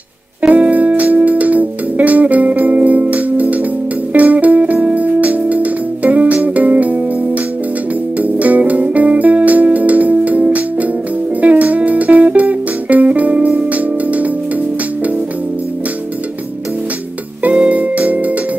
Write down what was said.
(no speech)